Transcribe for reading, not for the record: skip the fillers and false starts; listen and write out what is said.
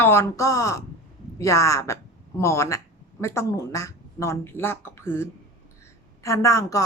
นอนก็ อย่าแบบหมอนอะไม่ต้องหนุนนะนอนราบกับพื้น ถ้านั่งก็